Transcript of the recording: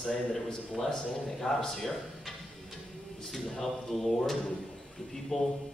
Say that it was a blessing that got us here. It was through the help of the Lord and the people.